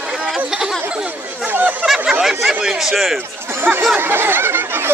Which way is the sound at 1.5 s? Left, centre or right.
Right.